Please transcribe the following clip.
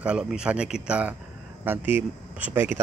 Kalau misalnya kita nanti supaya kita